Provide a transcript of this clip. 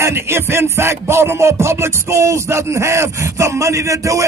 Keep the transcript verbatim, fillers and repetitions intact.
And if in fact Baltimore Public Schools doesn't have the money to do it,